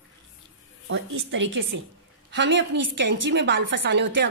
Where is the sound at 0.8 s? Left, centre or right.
Right.